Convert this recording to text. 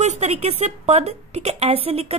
इस तरीके से पद, ठीक है, ऐसे लिख।